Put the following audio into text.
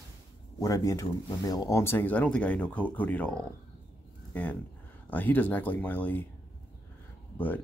Would I be into a male? All I'm saying is I don't think I know Cody at all. And he doesn't act like Miley, but